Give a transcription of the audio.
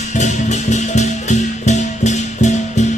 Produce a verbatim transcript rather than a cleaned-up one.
(no speech)